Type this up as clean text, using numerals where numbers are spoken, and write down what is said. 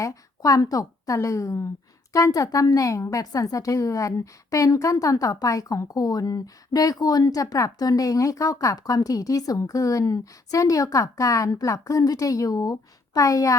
ความตกตะลึง การจัดตำแหน่งแบบสั่นสะเทือนเป็นขั้นตอนต่อไปของคุณ โดยคุณจะปรับตนเองให้เข้ากับความถี่ที่สูงขึ้น เช่นเดียวกับการปรับคลื่นวิทยุไปยัง